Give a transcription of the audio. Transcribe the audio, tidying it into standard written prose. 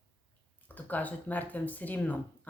То кажуть, мертвим все рівно.